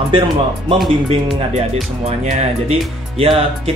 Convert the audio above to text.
Hampir membimbing adik-adik semuanya. Jadi ya.